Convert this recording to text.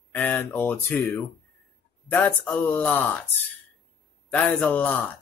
and or 2. That's a lot. That is a lot.